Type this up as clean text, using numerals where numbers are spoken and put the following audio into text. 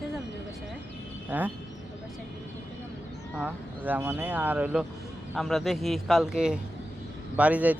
হ্যাঁ হ্যাঁ, মানে আর হইলো আমরা দেখি কালকে বাড়ি যাই।